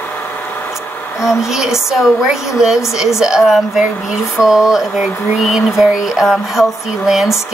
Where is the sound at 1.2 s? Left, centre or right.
Centre.